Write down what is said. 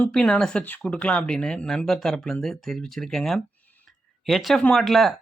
முன்பின் அனுசரித்து கொடுக்கலாம் அப்படின்னு நண்பர் தரப்புலேருந்து தெரிவிச்சிருக்கேங்க. ஹெச்எஃப் மாட்டில்.